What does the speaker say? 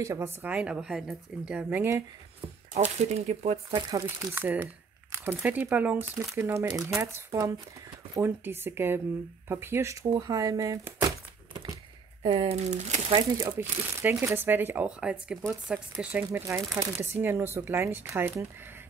Was rein, aber halt nicht in der Menge. Auch für den Geburtstag habe ich diese Konfetti-Ballons mitgenommen in Herzform und diese gelben Papierstrohhalme. Ich weiß nicht, ob ich denke, das werde ich auch als Geburtstagsgeschenk mit reinpacken. Das sind ja nur so Kleinigkeiten.